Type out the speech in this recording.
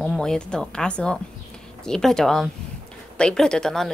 Mos mos yog tab tom qab xwb. Ces ib pliag tau ib pliag cov tom no.